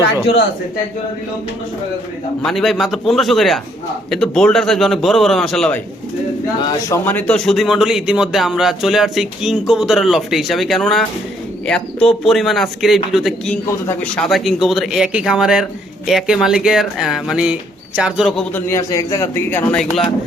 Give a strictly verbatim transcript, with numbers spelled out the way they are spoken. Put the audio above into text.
চার জোড়া আছে, চার জোড়া নিলেও পনেরোশো টাকা করে দাম। মানে ভাই মাত্র পনেরোশো করে। হ্যাঁ। এ তো বোল্ডার সাইজ অনেক বড় বড় মাশাআল্লাহ ভাই। আহ, সম্মানিত সুধী মণ্ডলী, ইতিমধ্যে আমরা চলে আসছি কিং কবুতরের লফটে হিসাবে, কেননা এত পরিমাণ আজকের এই ভিডিওতে কিং কবুতর থাকবে, সাদা কিং কবুতর, একই খামারের একই মালিকের, আহ, মানে চার জোড়া কবুতর নিয়ে আসে এক জায়গা থেকে, কেননা এগুলা।